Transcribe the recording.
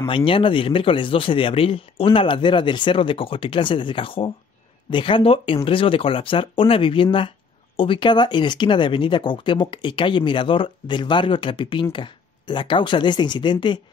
Mañana del miércoles 12 de abril, una ladera del cerro de Cocotitlán se desgajó, dejando en riesgo de colapsar una vivienda ubicada en la esquina de Avenida Cuauhtémoc y calle Mirador del barrio Tlapipinca. La causa de este incidente